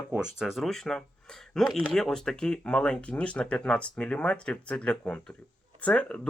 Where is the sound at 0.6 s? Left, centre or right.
Centre.